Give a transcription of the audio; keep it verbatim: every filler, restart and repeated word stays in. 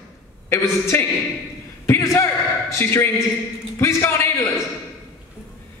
It was Tink. "Peter's hurt," she screamed. "Please call an ambulance."